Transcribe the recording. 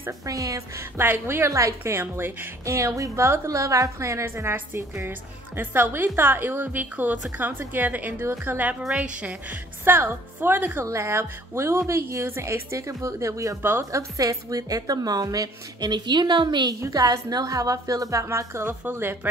Of friends, like we are like family, and we both love our planners and our stickers, and so we thought it would be cool to come together and do a collaboration. So for the collab, we will be using a sticker book that we are both obsessed with at the moment, and if you know me, you guys know how I feel about my colorful leopard.